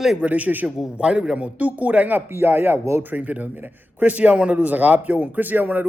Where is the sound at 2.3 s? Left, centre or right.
Right.